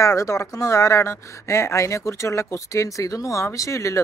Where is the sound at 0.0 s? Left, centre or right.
Left.